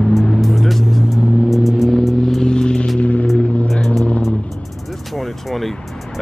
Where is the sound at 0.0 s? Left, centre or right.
Centre.